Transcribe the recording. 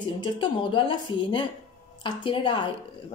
In un certo modo, alla fine attirerai.